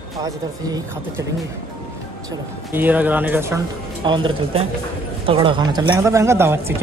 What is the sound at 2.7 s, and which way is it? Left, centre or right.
Speech, centre.